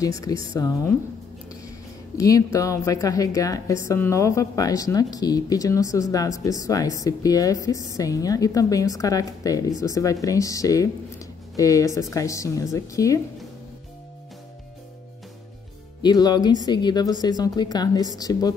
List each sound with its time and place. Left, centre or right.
0.5 s a woman's voice: centre
2.1 s a woman's voice: centre
16.0 s a woman's voice: centre